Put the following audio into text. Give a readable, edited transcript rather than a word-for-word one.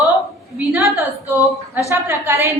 विणत असतो. अशा प्रकारे.